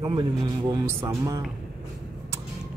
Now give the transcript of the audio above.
Kama ni mambo msamaha.